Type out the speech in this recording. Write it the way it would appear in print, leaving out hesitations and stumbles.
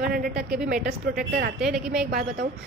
700 तक के भी मैट्रेस प्रोटेक्टर आते हैं। लेकिन मैं एक बात बताऊँ,